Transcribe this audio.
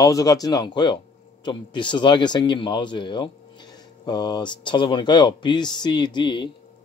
마우스 같지는 않고요. 좀 비슷하게 생긴 마우스예요. 찾아보니까요. BCD.